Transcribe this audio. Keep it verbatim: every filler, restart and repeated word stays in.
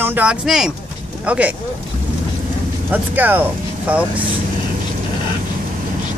Own dog's name. Okay. Let's go, folks.